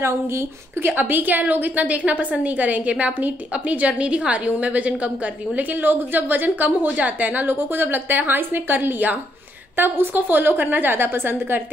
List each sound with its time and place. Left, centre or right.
0.0 s a woman's voice: right